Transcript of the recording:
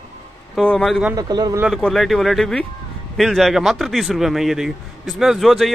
तो हमारी दुकान पर कलर वलर क्वालिटी वॉलिटी भी मिल जाएगा मात्र 30 रुपये में। ये देखिए इसमें जो चाहिए।